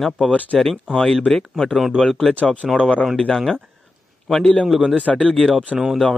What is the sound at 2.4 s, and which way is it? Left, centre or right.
Speech, left.